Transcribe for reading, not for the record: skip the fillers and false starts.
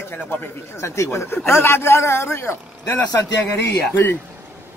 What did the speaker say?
Échale agua, baby. Santígualo. De la santiaguería. De la santiaguería. Sí.